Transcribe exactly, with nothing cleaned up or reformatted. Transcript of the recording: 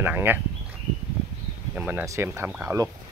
Nặng nha. Thì mình xem tham khảo luôn.